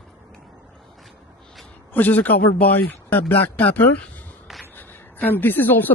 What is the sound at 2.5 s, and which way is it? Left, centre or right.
A man's voice, left.